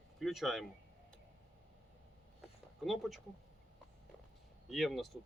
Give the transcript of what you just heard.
Включаємо кнопочку. Є в нас тут.